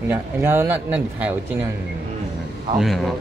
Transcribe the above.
应该说那你拍，我尽量。好。